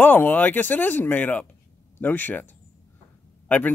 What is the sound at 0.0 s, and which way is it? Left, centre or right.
A man's voice, left.